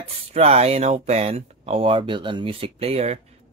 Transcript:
Let's try and open our built-in music player.